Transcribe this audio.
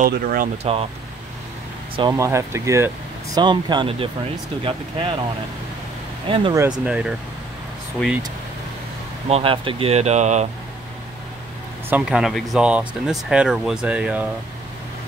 Welded around the top. So I'm gonna have to get some kind of different. It's still got the cat on it and the resonator. Sweet. I'm gonna have to get some kind of exhaust. And this header was a